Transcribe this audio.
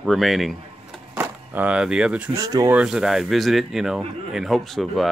Remaining. The other two stores that I visited, you know, in hopes of